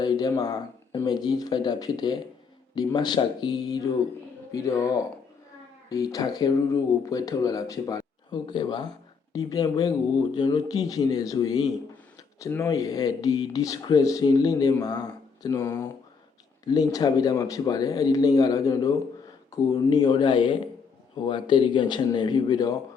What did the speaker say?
ဒီထဲမှာနာမည်ကြီး fighter ဖြစ်တဲ့ဒီမရှာကီတို့ပြီးတော့ဒီတာခဲရူတို့ကိုပွဲထုတ်လာတာဖြစ်ပါတယ်ဟုတ်ကဲ့ပါ။ဒီပြိုင်ပွဲကိုကျွန်တော်တို့ကြည့်ချင်တယ်ဆိုရင်ကျွန်တော်ရဲ့ဒီ description link ထဲမှာကျွန်တော် link ချပေးထားမှာဖြစ်ပါတယ်အဲ့ဒီ link ကတော့ကျွန်တော်တို့ကိုနီယောဒရဲ့ဟိုဟာ Telegram channel ဖြစ်ပြီးတော့။